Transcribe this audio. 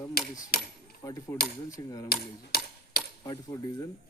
మాది 44 division, Singaram village, 44 division.